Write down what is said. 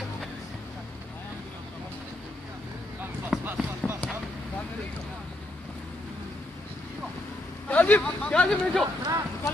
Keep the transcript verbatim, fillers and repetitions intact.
Geldim, geldim Neco.